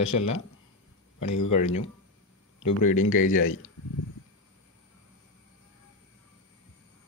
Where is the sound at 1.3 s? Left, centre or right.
Left.